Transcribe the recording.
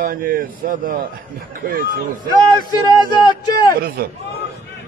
Je sada na koje ćemo Joj si Rezače! Brzo.